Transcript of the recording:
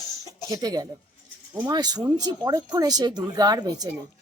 খেতে গেল। ওমা শুনছি পরক্ষণ এসে দুর্গা আর বেঁচে নেই।